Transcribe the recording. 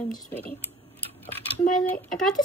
I'm just waiting. And by the way, I got this.